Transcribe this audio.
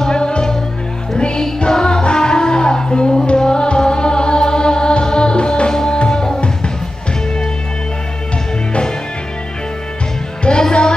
Riko aku.